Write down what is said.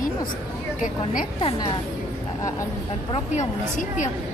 Que conectan al propio municipio.